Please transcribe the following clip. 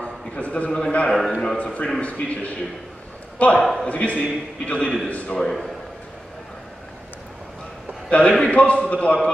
because it doesn't really matter. You know, it's a freedom of speech issue. But, as you can see, he deleted his story. Now, they reposted the blog post.